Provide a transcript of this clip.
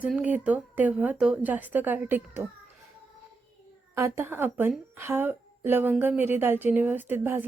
घेतो तेव्हा तो जास्त काळ टिकतो. आता आपण हा लवंग, मिरी, दालचिनी व्यवस्थित भाजला.